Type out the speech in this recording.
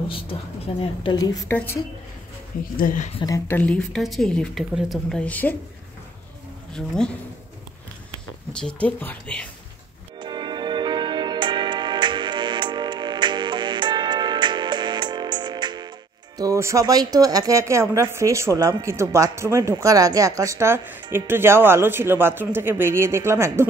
অবস্থা। এখানে একটা লিফট আছে, এখানে একটা লিফট আছে, এই লিফটে করে তোমরা এসে রুমে যেতে পারবে। তো সবাই তো একে একে আমরা ফ্রেশ হলাম, কিন্তু বাথরুমে ঢোকার আগে আকাশটা একটু যাও আলো ছিল, বাথরুম থেকে বেরিয়ে দেখলাম একদম।